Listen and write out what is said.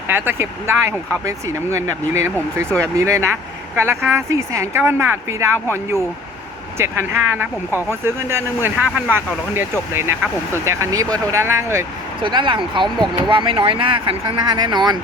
และตะเข็บได้ของเขาเป็นสีน้ำเงินแบบนี้เลยนะผมสวยๆแบบนี้เลยนะกับราคา 49,000 บาทฟรีดาวน์ผ่อนอยู่ 7,500นะผมขอคนซื้อเงินเดือน 15,000 บาทออกรถคนเดียวจบเลยนะครับผมสนใจคันนี้เบอร์โทรด้านล่างเลย ส่วนด้านหลังของเขาบอกเลยว่าไม่น้อยหน้าคันข้างหน้าแน่นอน